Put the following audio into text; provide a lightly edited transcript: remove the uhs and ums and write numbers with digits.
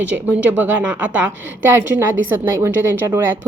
म्हणजे बघा ना, आता त्या आजींना दिसत नाही, म्हणजे त्यांच्या डोळ्यात.